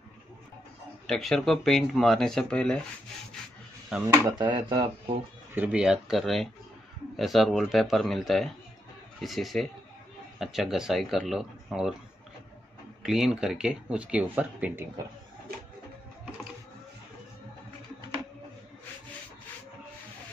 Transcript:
Texture को paint मारने से पहले हमने बताया था आपको, फिर भी याद कर रहे हैं, ऐसा रोल पेपर मिलता है, इसी से अच्छा घसाई कर लो और क्लीन करके उसके ऊपर पेंटिंग करो।